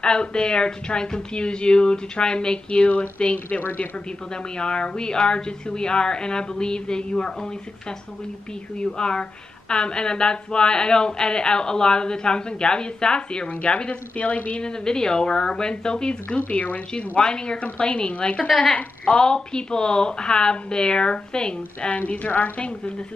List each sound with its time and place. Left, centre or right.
0.0 s a woman's voice: left
4.6 s speech: left
8.7 s speech: left
13.5 s a woman's voice: left
14.6 s speech: centre
16.3 s a woman's voice: left
17.2 s speech: centre
21.9 s a woman's voice: left